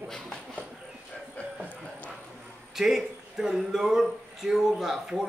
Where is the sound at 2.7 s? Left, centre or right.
Centre.